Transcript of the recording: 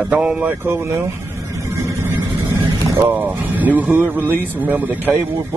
Dome light cover now. New hood release. Remember the cable was